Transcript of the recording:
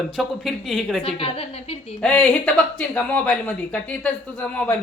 छकू फिरती इकडे तिकडे. सकाळ फिरते. ए, हिथं बघशील का मोबाईल मध्ये, का तिथंच तुझा मोबाईल?